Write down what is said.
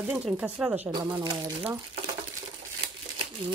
Dentro incastrata c'è la manovella.